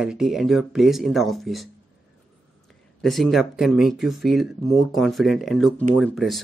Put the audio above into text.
And your place in the office. Dressing up can make you feel more confident and look more impressive.